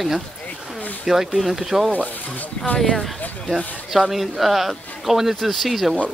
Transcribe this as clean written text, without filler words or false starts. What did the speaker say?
Huh? You like being in control or what? Oh, yeah. Yeah. So, I mean, going into the season, what